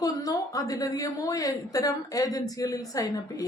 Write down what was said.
ഒന്നോ അതിലധികമോ ഇത്തരം ഏജൻസികളിൽ സൈനപ്പ്.